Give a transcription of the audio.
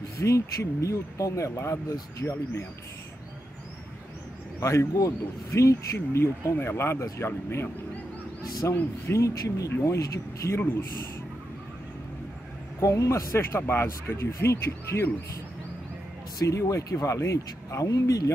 20 mil toneladas de alimentos. Barrigudo, 20 mil toneladas de alimento são 20 milhões de quilos. Com uma cesta básica de 20 quilos, seria o equivalente a 1,5 milhão.